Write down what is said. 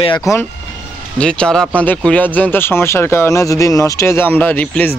এখন যে চারা আপনাদের কুরিয়ারজনিত সমস্যার কারণে যদি নষ্ট হয়ে যায়, আমরা রিপ্লেস।